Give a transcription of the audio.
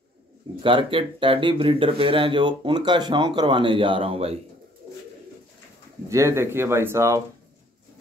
घर के teddy breeder pair हैं जो, उनका शौक करवाने जा रहा हूँ भाई। ये देखिए भाई साहब।